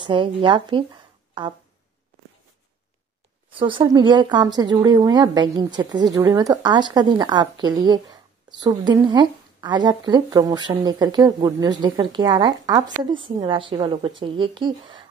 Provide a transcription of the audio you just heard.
है या फिर आप सोशल मीडिया के काम से जुड़े हुए हैं या बैंकिंग क्षेत्र से जुड़े हुए हैं, तो आज का दिन आपके लिए शुभ दिन है। आज आपके लिए प्रमोशन लेकर के और गुड न्यूज लेकर के आ रहा है। आप सभी सिंह राशि वालों को चाहिए कि